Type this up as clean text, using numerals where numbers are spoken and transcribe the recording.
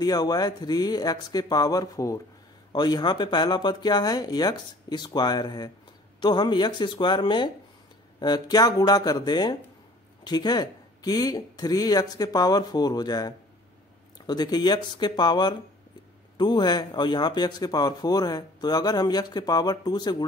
दिया हुआ है 3x के पावर 4 और यहाँ पे पहला पद क्या है, x square है। तो हम x square में क्या गुणा कर दें, ठीक है, कि 3x के पावर 4 हो जाए। तो देखिए x के पावर 2 है और यहाँ पे x के पावर 4 है, तो अगर हम x के पावर 2 से गुणा